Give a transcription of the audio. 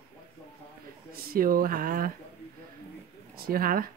笑下，笑下啦。